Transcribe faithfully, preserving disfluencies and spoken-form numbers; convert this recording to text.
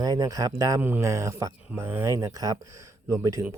นะครับ ด้ามงาฝักไม้นะครับ รวมไปถึง